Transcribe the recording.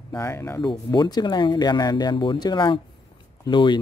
Đấy, nó đủ 4 chức năng, đèn này đèn 4 chức năng, lùi.